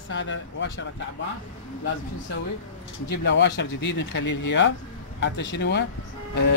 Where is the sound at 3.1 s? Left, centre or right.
Left.